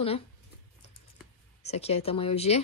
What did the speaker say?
Né? Esse aqui é tamanho G.